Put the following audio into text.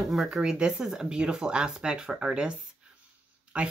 Mercury, this is a beautiful aspect for artists. I